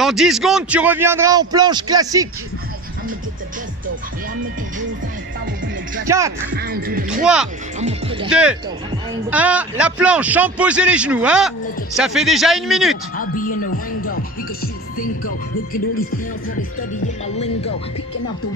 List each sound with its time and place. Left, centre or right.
0.0 s a man's voice: centre
6.0 s a man's voice: centre
6.5 s music: right
7.8 s a man's voice: centre
8.3 s a man's voice: centre